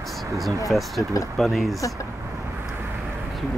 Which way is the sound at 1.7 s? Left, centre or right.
Left.